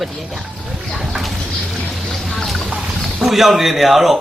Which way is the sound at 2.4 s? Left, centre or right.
Centre.